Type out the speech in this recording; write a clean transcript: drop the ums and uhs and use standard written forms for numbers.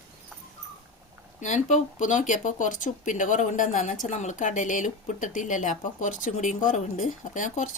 ഞാനിപ്പോൾ ഉപ്പ് നോക്കിയപ്പോൾ കുറച്ച് ഉപ്പിന്റെ കുറവുണ്ട്. എന്താണെന്ന് വെച്ചാൽ നമ്മൾ കടലയിൽ ഉപ്പിട്ടിട്ടില്ലല്ലോ, അപ്പോൾ കുറച്ചും കൂടിയും കുറവുണ്ട്. അപ്പോൾ ഞാൻ കുറച്ച്